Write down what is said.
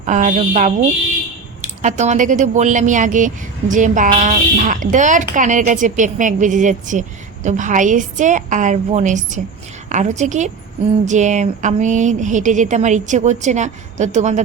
আর বাবু, আর তোমাদেরকে তো বললামই আগে যে কানের কাছে পেক প্যাক বেজে যাচ্ছে। তো ভাই এসছে আর বোন এসছে। আর হচ্ছে কি যে আমি হেঁটে যেতে আমার ইচ্ছে করছে না, তো তোমাদের।